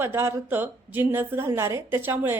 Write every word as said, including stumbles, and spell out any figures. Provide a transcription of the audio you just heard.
पदार्थ जिन्नस घालणार आहे, त्याच्यामुळे.